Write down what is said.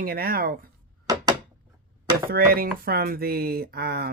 Out the threading from the